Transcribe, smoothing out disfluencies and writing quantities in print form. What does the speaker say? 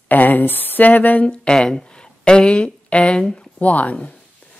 And 7 and 8 and 1.